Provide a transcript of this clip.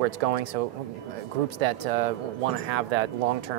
Where it's going, so groups that want to have that long-term.